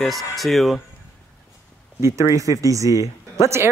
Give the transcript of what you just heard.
This to the 350Z. Let's air.